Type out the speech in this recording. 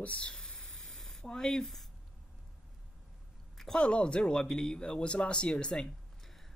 Was five, quite a lot of zero, I believe. It was last year's thing.